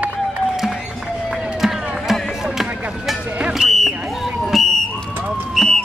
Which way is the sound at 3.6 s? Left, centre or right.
Centre.